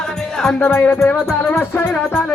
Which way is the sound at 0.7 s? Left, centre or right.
Left.